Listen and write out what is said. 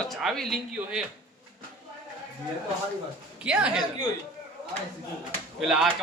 ચાવી લીંગ્યો હે. ક્યાં હે? પેલા આ.